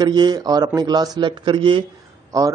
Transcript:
करिए और अपनी क्लास सेलेक्ट करिए और।